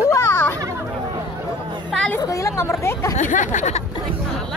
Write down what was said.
Wah. Talis gue hilang nggak merdeka.